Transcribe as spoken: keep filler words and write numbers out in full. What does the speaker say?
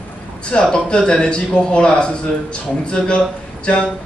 吃了 Doctor Zenergy 过后啦，是不是从这个这样？